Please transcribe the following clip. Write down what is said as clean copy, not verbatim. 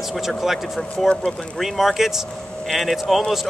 Which are collected from 4 Brooklyn Greenmarkets, and it's almost